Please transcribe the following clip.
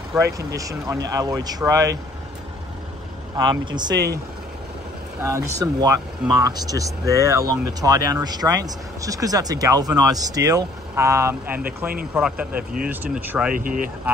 Great condition on your alloy tray. You can see just some white marks just there along the tie down restraints. It's just because that's a galvanized steel, and the cleaning product that they've used in the tray here